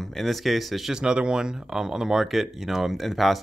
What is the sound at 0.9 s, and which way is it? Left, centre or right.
Speech, right.